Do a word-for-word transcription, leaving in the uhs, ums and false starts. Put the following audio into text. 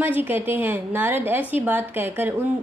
जी कहते हैं, नारद ऐसी बात कहकर उन।